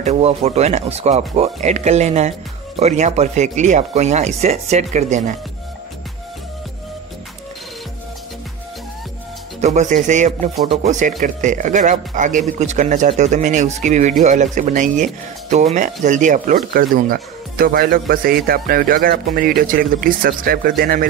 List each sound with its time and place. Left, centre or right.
0.0 s speech: right
9.6 s speech: right